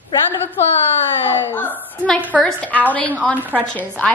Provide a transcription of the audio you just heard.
Round of applause. This is my first outing on crutches. I